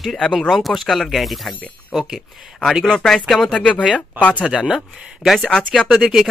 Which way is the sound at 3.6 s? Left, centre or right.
Left.